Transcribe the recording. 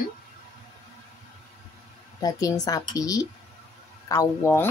Daging sapi, kawong.